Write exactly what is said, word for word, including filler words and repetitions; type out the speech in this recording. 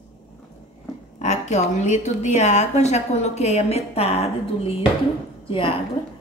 Aqui, ó, um litro de água, já coloquei a metade do litro de água.